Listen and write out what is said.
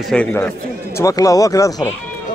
2000 درهم. تبارك الله واكل هذا الخروف.